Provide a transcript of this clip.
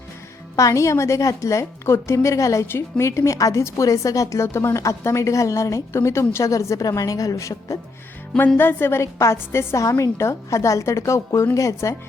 पाणी यामध्ये घातलं आहे, कोथिंबीर घालायची. मीठ मी आधीच पुरेसं घातलं होतं म्हणून आत्ता मीठ घालणार नाही, तुम्ही तुमच्या गरजेप्रमाणे घालू शकतात. मंद आचेवर एक 5 ते 6 मिनटं हा दाल तडका उकळून घ्यायचा आहे.